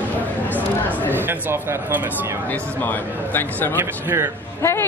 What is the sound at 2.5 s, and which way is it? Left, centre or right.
Speech, left.